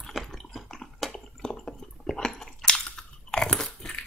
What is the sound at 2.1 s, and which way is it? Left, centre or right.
Crunch, centre.